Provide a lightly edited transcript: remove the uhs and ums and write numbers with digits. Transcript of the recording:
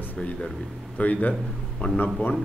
इधर भी। तो इधर 1 अपॉन।